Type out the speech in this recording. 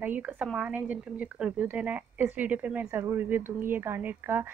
ये सामान है जिन पे मुझे रिव्यू देना है, इस वीडियो पे मैं ज़रूर रिव्यू दूंगी। ये गार्नेट का।